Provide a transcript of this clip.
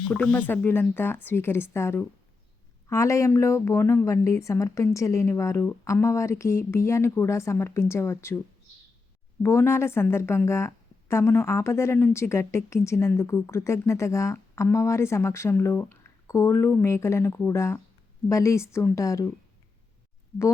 కుటుంబ సభ్యులంతా స్వీకరిస్తారు. ఆలయంలో బోనం వండి సమర్పించలేని వారు అమ్మవారికి బియ్యాన్ని కూడా సమర్పించవచ్చు. బోనాల సందర్భంగా తమను ఆపదల నుంచి గట్టెక్కించినందుకు కృతజ్ఞతగా అమ్మవారి సమక్షంలో కోళ్ళు, మేకలను కూడా బలి ఇస్తుంటారు.